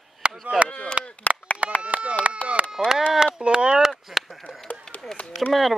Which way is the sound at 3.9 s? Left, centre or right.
Centre.